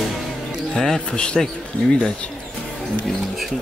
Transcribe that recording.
Hä? Versteckt. Nie widać.